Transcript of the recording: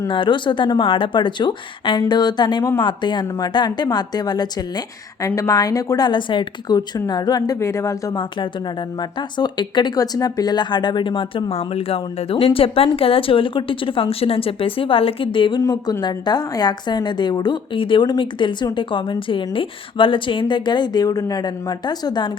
ఉన్నారు. సో తను మా ఆడపడుచు అండ్ తనేమో మా అత్తయ్య అనమాట. అంటే మా అత్తయ్య వాళ్ళ చెల్లె. అండ్ మా ఆయన కూడా అలా సైడ్కి కూర్చున్నాడు, అంటే వేరే వాళ్ళతో మాట్లాడుతున్నాడు అనమాట. సో ఎక్కడికి వచ్చినా పిల్లల హడావిడి మాత్రం మామూలుగా ఉండదు. నేను చెప్పాను కదా చెవులు కుట్టించుడు ఫంక్షన్ అని చెప్పేసి, వాళ్ళకి దేవుని మొక్కు ఉందంట, యాక్సాయన దేవుడు. ఈ దేవుడు మీకు తెలిసి ఉంటే కామెంట్ చేయండి. వాళ్ళ చైన్ దగ్గర ఈ దేవుడు ఉన్నాడు అనమాట. సో దానికి